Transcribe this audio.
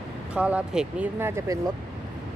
คาราเทคนี่น่าจะเป็นรถ